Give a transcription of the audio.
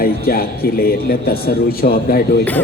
จากกิเลสและตรัสรู้ชอบได้โดยพระ